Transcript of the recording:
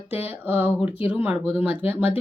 ಮತ್ತು ಹುಡುಗಿರು ಮಾಡ್ಬೋದು ಮದುವೆ.